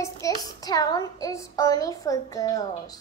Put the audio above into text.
This town is only for girls.